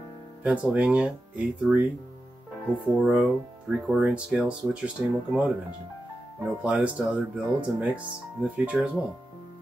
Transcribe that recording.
Pennsylvania A3040 3/4 inch scale switcher steam locomotive engine, and to apply this to other builds and makes in the future as well.